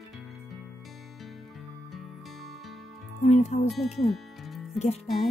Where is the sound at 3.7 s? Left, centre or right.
Centre.